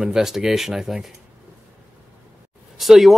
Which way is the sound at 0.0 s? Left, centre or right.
Centre.